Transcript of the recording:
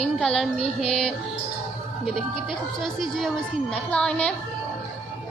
Green colour में है। ये देखिए कितनी खूबसूरत सी जो है वो इसकी नेक लाइन है।